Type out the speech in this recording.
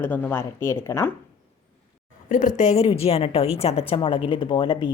ഇതൊന്ന് വരട്ടിയെടുക്കണം. ഒരു പ്രത്യേക രുചിയാണ് കേട്ടോ ഈ ചതച്ച മുളകിൽ ഇതുപോലെ.